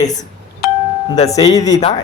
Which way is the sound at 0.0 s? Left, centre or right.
Centre.